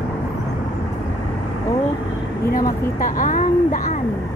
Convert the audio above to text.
Oh, di na makita ang daan.